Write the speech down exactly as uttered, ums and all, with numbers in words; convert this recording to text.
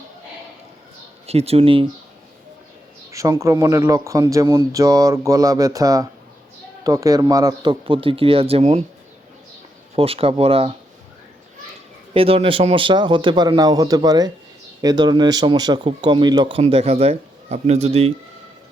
খিঁচুনি, সংক্রমণের লক্ষণ যেমন জ্বর, গলা ব্যথা, ত্বকের মারাত্মক প্রতিক্রিয়া যেমন ফোসকা পড়া, এ ধরনের সমস্যা হতে পারে, নাও হতে পারে। এ ধরনের সমস্যা খুব কমই লক্ষণ দেখা যায়। আপনি যদি